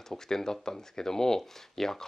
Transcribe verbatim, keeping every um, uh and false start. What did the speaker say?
得点だったんですけども、いや。